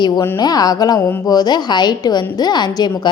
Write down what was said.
1, அகலம் 9, ஹைட்டு வந்து 5.75.